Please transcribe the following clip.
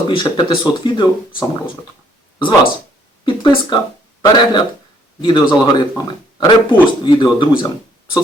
Більше 500 відео саморозвитку. З вас підписка, перегляд відео з алгоритмами, репост відео друзям в.